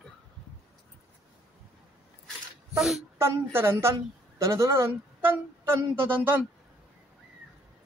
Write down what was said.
噔噔噔噔噔噔噔噔噔噔噔噔噔。